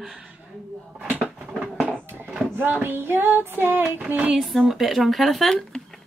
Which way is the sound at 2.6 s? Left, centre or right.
Right.